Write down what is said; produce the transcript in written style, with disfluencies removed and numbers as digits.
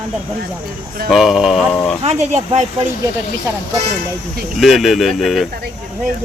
અંદર ભરી જવાના. હા. સાંજે જ એક ભાઈ પડી ગયો તો બિચારાને પતરું લાગી ગયું. લે લે લે લે. રહી.